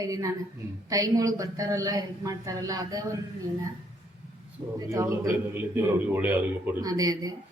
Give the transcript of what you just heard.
ನಾನು ಟೈಮ್ ಒಳಗೆ ಬರ್ತಾರಲ್ಲ, ಹೆಲ್ಪ್ ಮಾಡ್ತಾರಲ್ಲ, ಅದ ಒಂದು ಏನ. ಸೊ ಅವರಿಗೆಲ್ಲ ಒಳ್ಳೆಯದಾಗಲಿ, ದೇವರು ಅವರಿಗೆ ಒಳ್ಳೆಯ ಆರೋಗ್ಯ ಕೊಡಲಿ. ಅದೇ ಅದೇ.